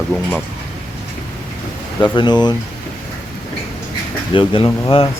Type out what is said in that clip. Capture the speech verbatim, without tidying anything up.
Bagong map. Good afternoon. Lihog na lang ka ha.